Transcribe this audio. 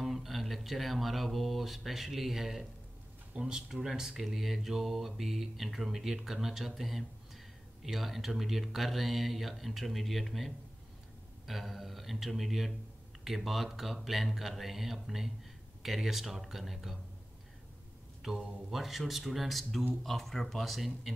Lecture है हमारा, वो स्पेशली है उन स्टूडेंट्स के लिए जो अभी इंटरमीडिएट करना चाहते हैं या इंटरमीडिएट कर रहे हैं या इंटरमीडिएट के बाद का प्लान कर रहे हैं अपने कैरियर स्टार्ट करने का। तो what should students do after passing?